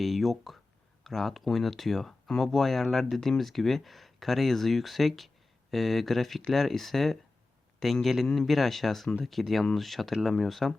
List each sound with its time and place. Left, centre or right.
0.0 s a man's voice: centre